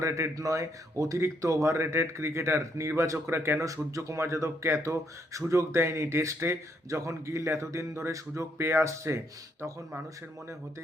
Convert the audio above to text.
Rated নয়, অতিরিক্ত overrated cricketer. নির্বাচকরা কেন সূর্যকুমার যাদবকে এত সুযোগ দেয়নি টেস্টে, যখন গিল এতদিন ধরে সুযোগ পেয়ে আসছে? তখন মানুষের মনে হতে।